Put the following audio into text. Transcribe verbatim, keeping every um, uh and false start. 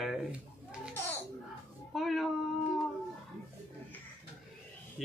Hola.